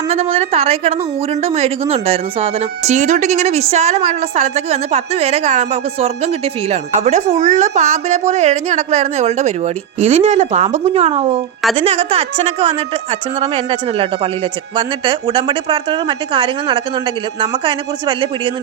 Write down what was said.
വന്നത് മുതൽ തറയിൽ കിടന്ന് ഊരുണ്ട് മെഴുകുന്നുണ്ടായിരുന്നു സാധനം. ചീതുട്ടിക്ക് ഇങ്ങനെ വിശാലമായിട്ടുള്ള സ്ഥലത്തേക്ക് വന്ന് 10 പേരെ കാണുമ്പോൾ അവൾക്ക് സ്വർഗം കിട്ടിയ ഫീലാണ്. അവിടെ ഫുള്ള് പാമ്പിനെ പോലെ എഴഞ്ഞു നടക്കലായിരുന്നു ഇവളുടെ പരിപാടി. ഇതിന് വല്ല പാമ്പും കുഞ്ഞാണാവോ? അതിനകത്ത് അച്ഛനൊക്കെ വന്നിട്ട്, അച്ഛൻ എന്ന് പറയുമ്പോൾ എന്റെ അച്ഛനല്ല കേട്ടോ, പള്ളിയിലച്ഛൻ വന്നിട്ട് ഉടമ്പടി പ്രാർത്ഥനകളും മറ്റു കാര്യങ്ങളും നടക്കുന്നുണ്ടെങ്കിലും നമുക്ക് അതിനെക്കുറിച്ച് വലിയ പിടിയൊന്നും.